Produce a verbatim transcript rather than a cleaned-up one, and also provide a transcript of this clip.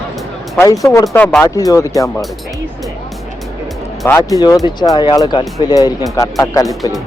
പൈസ കൊടുത്താൽ ബാക്കി ചോദിക്കാൻ പാടില്ല. ബാക്കി ചോദിച്ചാൽ അയാൾ കലിപ്പിലായിരിക്കും, കട്ടക്കലിപ്പിൽ.